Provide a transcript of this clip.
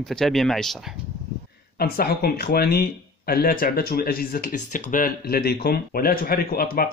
فتابع معي الشرح. أنصحكم إخواني ألا تعبثوا بأجهزة الاستقبال لديكم، ولا تحركوا أطباق.